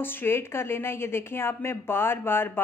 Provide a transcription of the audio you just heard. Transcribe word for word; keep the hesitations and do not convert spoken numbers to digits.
Straight कर लेना है। ये देखें आप, मैं बार बार।